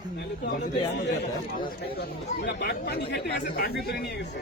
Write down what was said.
না, বাঘ পানি খাইতে গেছে, বাঘ ধরে নিয়ে গেছে।